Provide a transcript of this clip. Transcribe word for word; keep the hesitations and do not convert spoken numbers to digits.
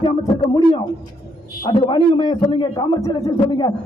அமைச்சிருக்க முடியும். அது வணிக மையம் சொல்லுங்க, கமர்ஷியலைசேஷன் சொல்லுங்க.